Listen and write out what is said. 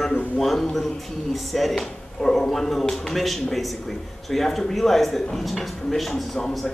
Under one little teeny setting or one little permission, basically. So you have to realize that each of these permissions is almost like